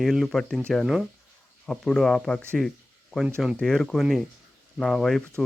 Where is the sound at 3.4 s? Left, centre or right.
Centre.